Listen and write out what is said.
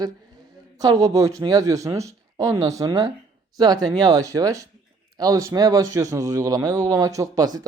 Kargo boyutunu yazıyorsunuz. Ondan sonra zaten yavaş yavaş alışmaya başlıyorsunuz uygulamaya. Uygulama çok basit.